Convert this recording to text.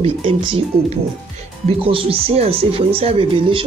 Be empty hope o, because we see am say for inside Revelation.